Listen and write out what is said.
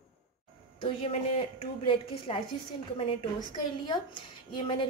तो ये मैंने 2 ब्रेड के स्लाइसेस थे, इनको मैंने टोस्ट कर लिया। ये मैंने।